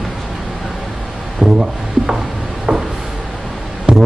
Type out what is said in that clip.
Prova.